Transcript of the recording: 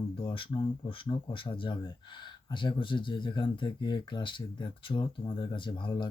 10 নং প্রশ্ন কষা যাবে। আশা করছি যে যেখান থেকে ক্লাসটি দেখছো তোমাদের কাছে ভালো লাগবে।